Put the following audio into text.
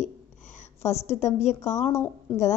First தம்பியை காணோம். இங்கே தான்.